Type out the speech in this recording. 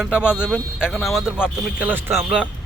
বাজাবেন। এখন আমাদের প্রাথমিক ক্লাসটা আমরা।